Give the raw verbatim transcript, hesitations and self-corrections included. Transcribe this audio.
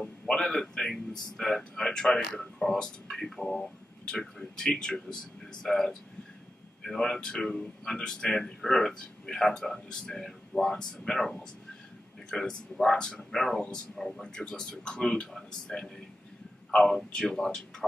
One of the things that I try to get across to people, particularly teachers, is that in order to understand the Earth, we have to understand rocks and minerals, because the rocks and the minerals are what gives us the clue to understanding how geologic